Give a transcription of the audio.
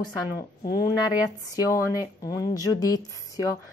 Usano una reazione, un giudizio,